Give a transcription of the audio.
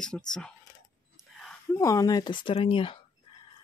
Ну, а на этой стороне.